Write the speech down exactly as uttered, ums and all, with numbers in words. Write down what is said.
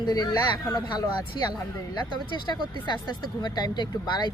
আলহামদুলিল্লাহ এখনো ভালো আছি আলহামদুলিল্লাহ। তবে চেষ্টা করতেছি আস্তে আস্তে ঘুমের টাইমটা একটু বাড়াই।